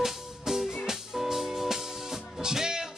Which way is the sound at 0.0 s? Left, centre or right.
Centre.